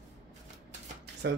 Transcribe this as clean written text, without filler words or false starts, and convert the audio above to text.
So